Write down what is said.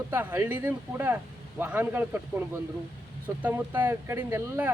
ಹಳ್ಳಿದಿಂದ ಕೂಡ ವಾಹನಗಳು ಕಟ್ಕೊಂಡು ಬಂದರು. ಸುತ್ತಮುತ್ತ ಕಡೆಯಿಂದ ಎಲ್ಲ.